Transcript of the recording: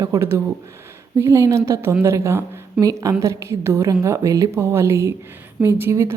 ఉండకూడదు. వీలైనంత తొందరగా మీ అందరికీ దూరంగా వెళ్ళిపోవాలి. మీ జీవితం.